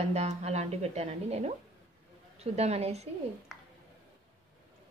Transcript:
అలాంటివి పెట్టానండి నేను. చూద్దామనేసి.